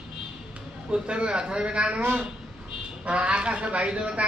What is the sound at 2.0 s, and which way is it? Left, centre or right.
Speech, right.